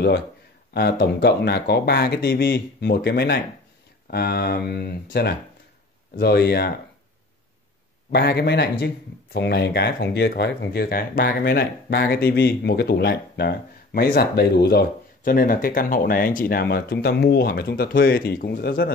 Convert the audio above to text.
Rồi. Tổng cộng là có 3 cái tivi, một cái máy lạnh, xem nào, rồi ba cái máy lạnh chứ, phòng này cái, phòng kia cái, phòng kia cái, ba cái máy lạnh, ba cái tivi, một cái tủ lạnh đó, máy giặt đầy đủ rồi. Cho nên là cái căn hộ này anh chị nào mà chúng ta mua hoặc là chúng ta thuê thì cũng rất, rất là.